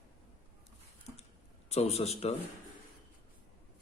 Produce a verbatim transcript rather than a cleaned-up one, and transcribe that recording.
चौसष्ट.